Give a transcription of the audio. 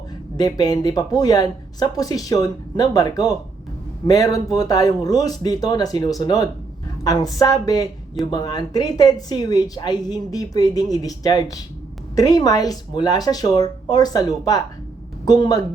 Depende pa po yan sa posisyon ng barko. Meron po tayong rules dito na sinusunod. Ang sabi, yung mga untreated sewage ay hindi pwedeng i-discharge 3 miles mula sa shore or sa lupa. Kung mag